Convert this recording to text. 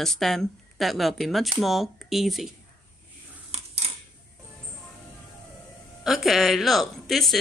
The stem. That will be much more easy. Okay, look, this